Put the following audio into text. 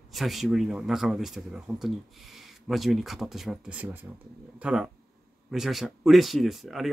久しぶりの中野でしたけど、本当に真面目に語ってしまってすいません、本当に。ただ、めちゃくちゃ嬉しいです。ありが